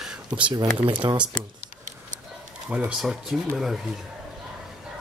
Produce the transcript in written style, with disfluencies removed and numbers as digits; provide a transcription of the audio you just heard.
Observando como é que estão as plantas. Olha só que maravilha.